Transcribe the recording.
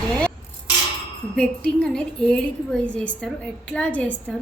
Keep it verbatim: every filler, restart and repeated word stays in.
Betting అనేది ఏడికి పోయి చేస్తారు, ఎట్లా చేస్తారు?